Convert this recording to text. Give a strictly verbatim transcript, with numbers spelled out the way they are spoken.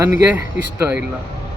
ನನಗೆ ಇಷ್ಟ ಇಲ್ಲ.